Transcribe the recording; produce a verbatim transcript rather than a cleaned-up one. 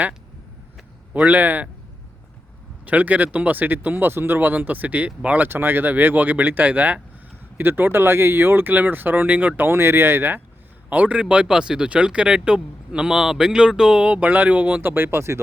ಒಳ್ಳೆ ಚಳ್ಳಕೆರೆ ತುಂಬ ಸಿಟಿ, ತುಂಬ ಸುಂದರವಾದಂಥ ಸಿಟಿ, ಭಾಳ ಚೆನ್ನಾಗಿದೆ, ವೇಗವಾಗಿ ಬೆಳೀತಾ ಇದೆ. ಇದು ಟೋಟಲ್ ಆಗಿ ಏಳು kilometre surrounding town area ಇದೆ. ಔಟ್ರಿ ಬೈಪಾಸ್ ಇದು. ಚಳ್ಳಕೆರೆ ಟು ನಮ್ಮ ಬೆಂಗಳೂರು ಟು ಬಳ್ಳಾರಿ ಹೋಗುವಂಥ ಬೈಪಾಸ್ ಇದು.